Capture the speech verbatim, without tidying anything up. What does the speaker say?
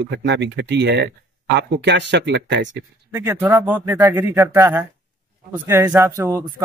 घटना भी घटी है, आपको क्या शक लगता है इसके पीछे? देखिए, थोड़ा बहुत नेतागिरी करता है, उसके हिसाब से वो उसका।